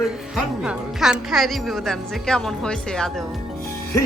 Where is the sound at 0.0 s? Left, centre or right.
Centre.